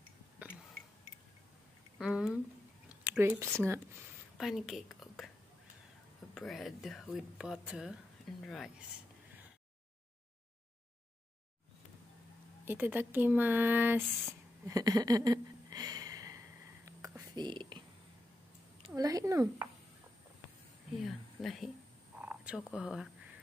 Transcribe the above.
Grapes nga. Pancake og bread with butter and rice. Itadakimasu. Coffee. Oh, lahi no? Yeah, lahi. Choco ha.